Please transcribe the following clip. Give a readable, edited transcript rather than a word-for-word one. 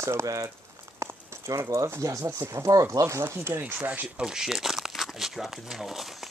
So bad. Do you want a glove? Yeah, I was about to say, can I borrow a glove? Because I can't get any traction. Oh, shit. I just dropped it in the hole.